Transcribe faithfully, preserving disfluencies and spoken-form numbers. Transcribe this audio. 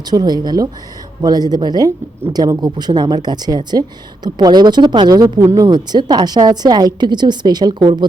বছর হয়ে গেল বলা যেতে পারে যে আমার গোপুসোনা আমার কাছে আছে। তো পরের বছর তো পাঁচ বছর পূর্ণ হচ্ছে, তো আশা আছে আরেকটু কিছু স্পেশাল করবো।